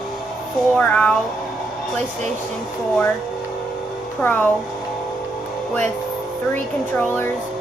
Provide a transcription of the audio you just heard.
4 out, PlayStation 4 Pro with 3 controllers.